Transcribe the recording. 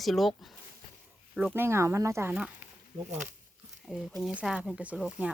สิลก ลกในเหง้ามันเนาะจ้าเนาะ ลกออก เออ พ่อใหญ่ซ่าเพิ่นก็สิลกหญ้า